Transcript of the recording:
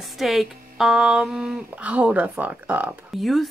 Steak, hold the fuck up. You